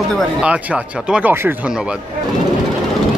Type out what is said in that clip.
আচ্ছা আচ্ছা, তোমাকে অশেষ ধন্যবাদ।